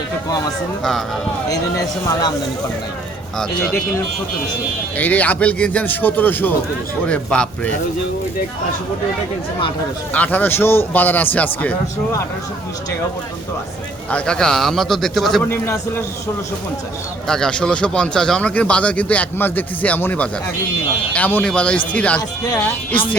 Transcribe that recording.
একটু কম আছে। হ্যাঁ হ্যাঁ। এই জন্য এসে মাল আমদানি কম নাই। আচ্ছা। এই যে এটা কিনলাম 1700। এই রে আপেল কিনছেন 1700। ওরে বাপরে। আর ওই যে ওইটা পাশে ওইটা কিনছিলাম 1800। 1800 বাজার আছে আজকে। 1800, 1820 টাকা পর্যন্ত আছে। আর কাকা, আমরা তো দেখতে পাচ্ছি সর্বনিম্ন আছিল 1650। কাকা, 1650। আমরা কিন্তু বাজার কিন্তু এক মাস দেখতেছি এমনই বাজার, একই বাজার। এমনই বাজার, স্থির আজকে। স্থির।